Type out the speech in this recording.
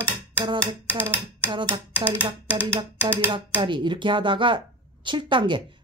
닭다라 닭다라 닭다라 닭다리 닭다리 닭다리 닭다리 이렇게 하다가 7단계.